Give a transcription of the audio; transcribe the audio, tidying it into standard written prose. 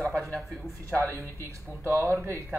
La pagina ufficiale unityx.org, il canale.